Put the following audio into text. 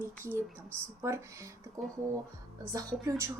Там супер такого захоплюючого.